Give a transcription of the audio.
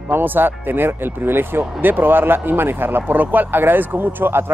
Vamos a tener el privilegio de probarla y manejarla, por lo cual agradezco mucho a